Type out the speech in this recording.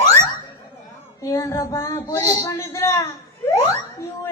ಏನ್ರಪ್ಪ ಪೊಲೀಸ್ ಬಂದಿದ್ರ ನೀವು?